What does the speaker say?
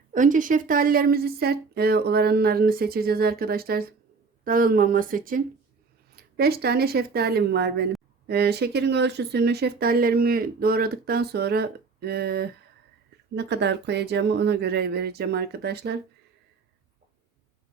Önce şeftalilerimizi sert olanlarını seçeceğiz arkadaşlar. Dağılmaması için. 5 tane şeftalim var benim. Şekerin ölçüsünü şeftalilerimi doğradıktan sonra ne kadar koyacağımı ona göre vereceğim arkadaşlar.